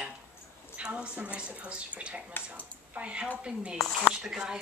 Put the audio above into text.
How else am I supposed to protect myself? By helping me catch the guy.